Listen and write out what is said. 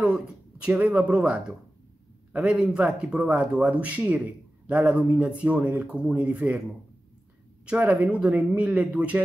Ci aveva provato. Aveva infatti provato ad uscire dalla dominazione del comune di Fermo. Ciò era avvenuto nel 1200.